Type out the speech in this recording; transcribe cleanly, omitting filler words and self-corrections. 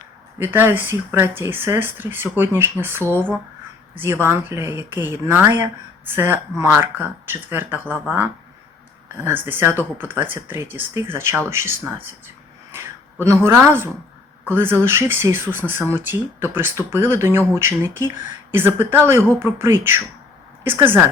Вітаю всіх, браття і сестри. Сьогоднішнє слово з Євангелія, яке єднає, це Марка, 4 глава, з 10 по 23 стих, зачало 16. Одного разу, коли залишився Ісус на самоті, то приступили до нього ученики і запитали його про притчу. І сказав